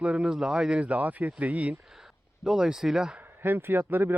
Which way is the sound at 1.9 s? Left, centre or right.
Centre.